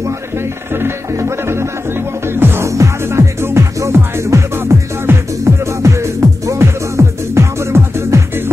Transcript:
Whatever the matter, you won't be. Automatic, watch your mind. What about feel? What about feel? What about feel? I'm gonna watch the.